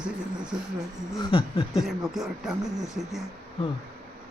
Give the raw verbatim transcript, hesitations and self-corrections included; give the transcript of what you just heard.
नसत राहते, त्याच्या डोक्यावर टांगत असे त्या. हो.